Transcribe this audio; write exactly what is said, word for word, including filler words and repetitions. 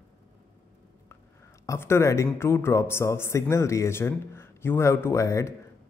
After adding two drops of signal reagent, you have to add